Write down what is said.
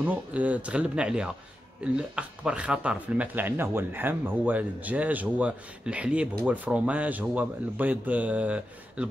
تغلبنا عليها. أكبر خطر في الماكلة عندنا هو اللحم، هو الدجاج، هو الحليب، هو الفروماج، هو البيض.